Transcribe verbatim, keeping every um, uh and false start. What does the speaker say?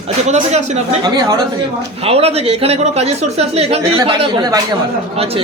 আচ্ছা, কোথা থেকে আসছেন আপনি? আমি হাওড়া থেকে। হাওড়া থেকে। এখানে কোনো কাজের সোর্সে আসলে এখান থেকেই খাওয়া দাওয়া এখানে বাড়ি, এখানে করেন? বাড়ি আমার। আচ্ছা।